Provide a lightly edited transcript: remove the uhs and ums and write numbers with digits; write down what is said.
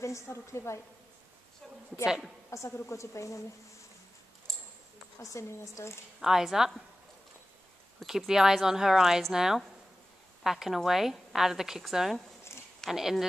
Venstre, du klipper af. That's it. Og så kan du gå tilbage nemlig. Og sende hende afsted. Eyes up. We keep the eyes on her eyes now. Back and away, out of the kick zone. And in the